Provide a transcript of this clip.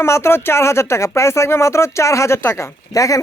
মাত্র 4000 টাকা, প্রাইস থাকবে মাত্র 4000 টাকা। দেখেন।